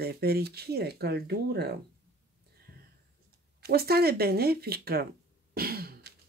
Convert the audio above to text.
Fericire, căldură, o stare benefică.